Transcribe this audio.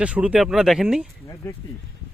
শুরুতে আপনারা দেখেননি? দেখছি।